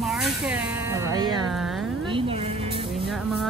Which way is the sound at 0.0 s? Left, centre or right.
Centre.